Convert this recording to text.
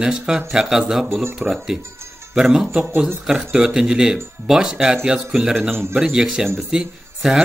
ئويناشقا تەقەززا بولۇپ تۇراتتى. 1944-يىلى باش ئەتىياز كۈنلىرىنىڭ بىر يەكشەنبىسى سەھەر.